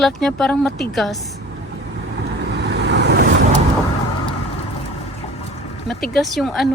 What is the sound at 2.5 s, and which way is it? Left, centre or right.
Vehicle, right.